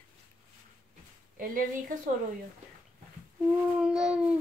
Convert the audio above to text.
Ellerini yıka sonra uyu.